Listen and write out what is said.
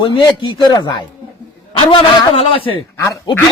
ওই মেয়ে কি করে যায়? আর ও আমার এত ভালোবাসে। আর ও।